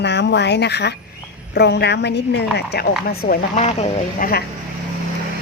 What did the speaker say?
น้ำไว้นะคะ รองน้ำมานิดนึงอ่ะจะออกมาสวยมากๆเลยนะคะ